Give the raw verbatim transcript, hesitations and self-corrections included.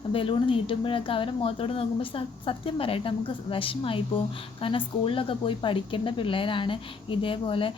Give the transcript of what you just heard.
Balloon നീട്ടുമ്പോഴൊക്കെ അവരെ മുഖത്തോട്ട് നോക്കുമ്പോൾ സത്യം പറയട്ടെ, നമുക്ക് വിഷമമായി പോകും. കാരണം സ്കൂളിലൊക്കെ പോയി പഠിക്കേണ്ട പിള്ളേരാണ് ഇതേപോലെ.